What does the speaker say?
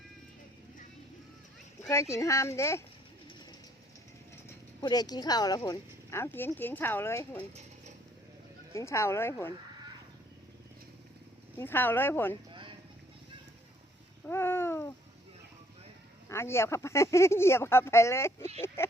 เคยกินห้ามเด้ ผู้ใดกินข้าวละพุ่น เอากิน กินข้าวเลยพุ่น กินข้าวเลยพุ่น กินข้าวเลยพุ่น โอ้ เอาเหยียบเข้าไป เหยียบเข้าไปเลย